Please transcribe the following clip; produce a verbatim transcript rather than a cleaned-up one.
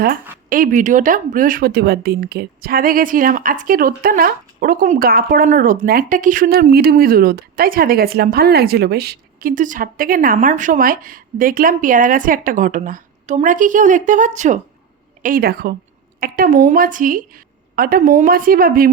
এই ভিডিওটা বৃহস্পতিবার দিনকে ছাদে গেছিলাম। আজকে রোদটা না ওরকম গা পড়ানো রোদ না, একটা কি সুন্দর মৃদু মৃদু রোদ, তাই ছাদে গেছিলাম, ভালো লাগছিল বেশ। কিন্তু ছাদ থেকে নামার সময় দেখলাম পেয়ারা গাছে একটা ঘটনা। তোমরা কি কেউ দেখতে পাচ্ছ? এই দেখো, একটা মৌমাছি, একটা মৌমাছি বা।